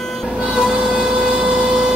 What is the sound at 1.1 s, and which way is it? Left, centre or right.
Vehicle, centre.